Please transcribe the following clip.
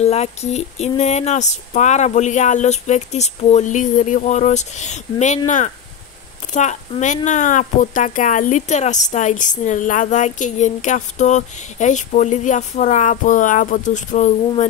Λάκη. Είναι ένας πάρα πολύ καλός παίκτης, πολύ γρήγορος, με ένα από τα καλύτερα style στην Ελλάδα και γενικά αυτό έχει πολύ διαφορά από τους προηγούμενους.